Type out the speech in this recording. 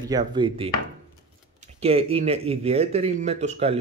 Διαβήτη. Και είναι ιδιαίτερη με το σκαλισμό.